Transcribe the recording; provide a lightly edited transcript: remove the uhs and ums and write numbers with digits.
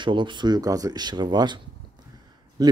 Olub, suyu, qazı, işığı var.